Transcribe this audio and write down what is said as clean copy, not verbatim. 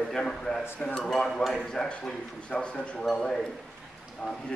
A Democrat, Senator Rod Wright. He's actually from South Central LA. He